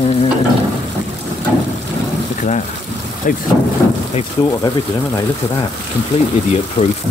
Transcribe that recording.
Look at that. They've thought of everything, haven't they? Look at that. Complete idiot proof.